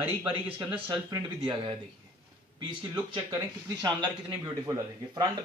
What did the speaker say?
बारीक बारीक इसके अंदर सेल्फ प्रिंट भी दिया गया है। देखिए पीस की लुक चेक करें, कितनी शानदार, कितनी ब्यूटीफुल है। देखिए फ्रंट।